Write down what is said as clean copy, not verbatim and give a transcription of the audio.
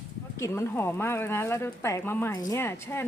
กลิ่นมันหอมมากเลยนะ แล้วดูแตกมาใหม่เนี่ยแช่